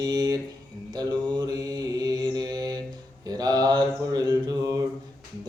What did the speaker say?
இந்தளூரீரே. ஏறார் பொழில் சூழ்.